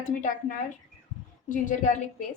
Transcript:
मी टाकणार ginger garlic paste.